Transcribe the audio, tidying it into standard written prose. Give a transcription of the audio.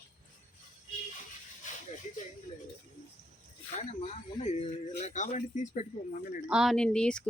కానమ్మా, ఉన్నాయి. ఇలా కావాలంటే తీసి పెట్టుకో మమ్మీని అడిగి. నేను తీసుకు.